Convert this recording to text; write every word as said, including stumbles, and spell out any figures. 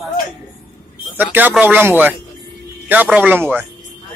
Sir, क्या problem हुआ है? क्या प्रॉब्लम हुआ है?